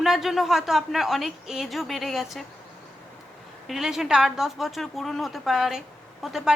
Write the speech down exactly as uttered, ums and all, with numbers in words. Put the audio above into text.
ওনার জন্য হয়তো আপনার অনেক এজও বেড়ে গেছে। রিলেশনটা আট দশ বছর পুরনো হতে পারে, হতে পারে।